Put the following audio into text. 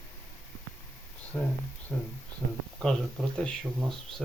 Все каже про те, що в нас все.